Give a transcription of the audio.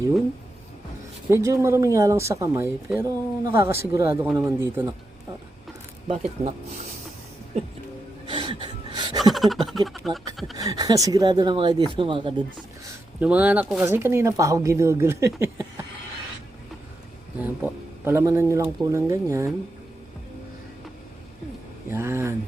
Yun. Medyo marumi nga lang sa kamay, pero nakakasigurado ko naman dito na bakit nak? Bakit nak? Sigurado naman kayo dito, mga kadudes. Yung mga anak ko kasi kanina pa ako ginugulo. Ayan po. Palamanan nyo lang po ng ganyan. Yan.